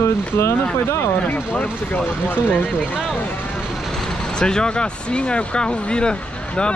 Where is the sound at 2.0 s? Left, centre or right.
Left.